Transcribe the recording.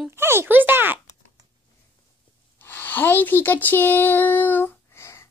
Hey, who's that? Hey, Pikachu.